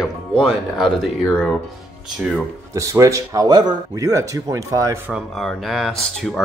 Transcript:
Have 1 out of the Eero to the Switch. However, we do have 2.5 from our NAS to our